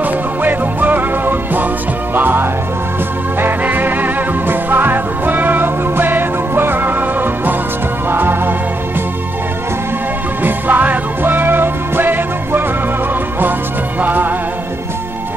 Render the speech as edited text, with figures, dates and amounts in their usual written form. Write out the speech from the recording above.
The way the world wants to fly. Pan Am, we fly the world the way the world wants to fly. We fly the world the way the world wants to fly.